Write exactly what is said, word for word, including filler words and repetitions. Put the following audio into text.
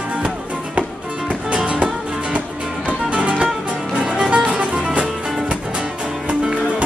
(no speech)